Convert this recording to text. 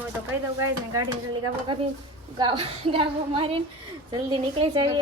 હોય તો કહી દઉં ગાઈઝ ને ગાડીને જલ્દી ગાબો કાપી ગાબો મારીને જલ્દી નીકળી જઈએ.